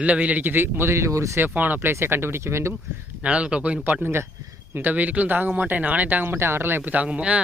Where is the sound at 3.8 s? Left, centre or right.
Right.